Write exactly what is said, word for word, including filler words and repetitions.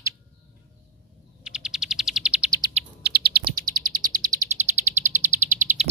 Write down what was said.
(no speech)